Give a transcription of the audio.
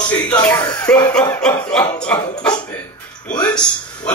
Shit, you got work. What?